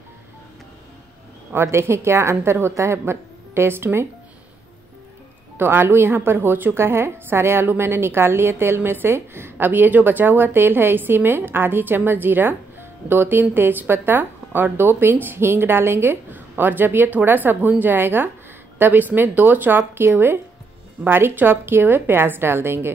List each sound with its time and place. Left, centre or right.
1.5 s a woman's voice: right
5.6 s a woman's voice: right